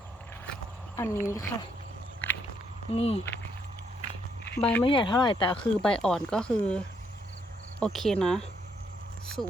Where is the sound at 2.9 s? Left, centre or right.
Centre.